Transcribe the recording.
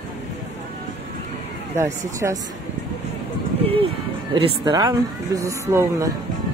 Да, сейчас ресторан, безусловно.